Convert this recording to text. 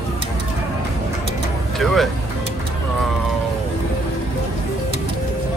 Do it. Oh.